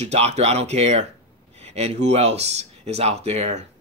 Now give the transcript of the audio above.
Doctor, I don't care. And who else is out there?